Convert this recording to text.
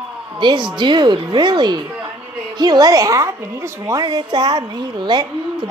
This dude, really, he let it happen. He just wanted it to happen. He let the